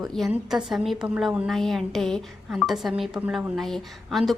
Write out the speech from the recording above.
ఎంత సమీపంలో ఉన్నాయి అంటే అంత సమీపంలో ఉన్నాయి. అందుకు.